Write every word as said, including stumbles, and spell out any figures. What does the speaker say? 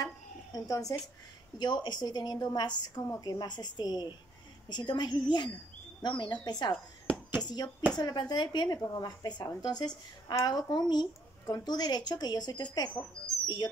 Entonces yo estoy teniendo más, como que más, este, me siento más liviano, ¿no? Menos pesado. Que si yo piso la planta del pie me pongo más pesado. Entonces hago con mi, con tu derecho, que yo soy tu espejo, y yo